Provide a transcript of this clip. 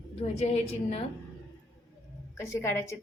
ध्वज हे चिन्ह कसे काढायचे?